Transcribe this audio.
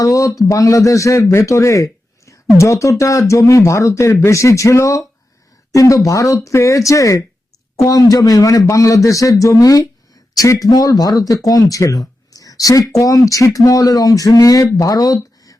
ভারত বাংলাদেশের ভেতরে যতটা জমি ভারতের বেশি ছিল, কিন্তু ভারত পেয়েছে কম জমি, মানে বাংলাদেশের জমি ছিটমহল ভারতে কম ছিল। সেই কম ছিটমহলের অংশ নিয়ে ভারত